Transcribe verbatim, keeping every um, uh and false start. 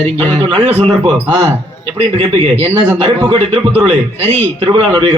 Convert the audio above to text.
சரிங்க. அதற்கு ஒரு நல்ல சந்தர்ப்பம். ஆ. எப்படின்னு கேட்பீங்க. என்ன சந்தர்ப்பம்? அருப்புக்கோட்டை திருப்பத்தூர்ல சரி. திருவிழா நடைபெறுகிறது.